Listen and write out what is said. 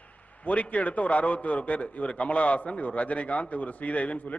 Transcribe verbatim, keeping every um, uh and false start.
பொறுக்கி எடுத்த ஒரு அறுபத்தி ஒரு பேர், இவர் கமலஹாசன், இவர் ரஜினிகாந்த், இவர் ஸ்ரீதேவின்னு சொல்லி.